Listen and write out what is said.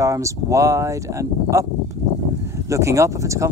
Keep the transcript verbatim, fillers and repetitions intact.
Arms wide and up, looking up if it's comfortable.